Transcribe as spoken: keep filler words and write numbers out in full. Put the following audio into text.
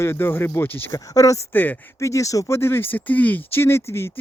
до грибочечка. Росте. Підійшов, подивився, твій чи не твій.